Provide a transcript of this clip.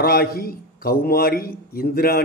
Varahi, Kaumari, Indrani.